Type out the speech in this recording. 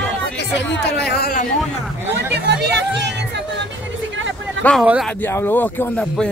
Porque Celita lo ha dejado la mona. Último día aquí en Santo Domingo, ni siquiera se puede la... No jodas, diablo, vos, ¿qué onda, pues?